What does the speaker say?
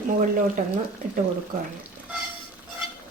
മുകളിലോട്ടൊന്ന് ഇട്ട് കൊടുക്കുകയാണ്.